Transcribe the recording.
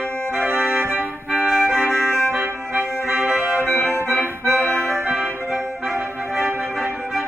(no speech)